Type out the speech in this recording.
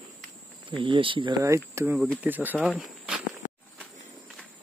ही अशी घरं आहेत, तुम्ही बघितलीच असाल.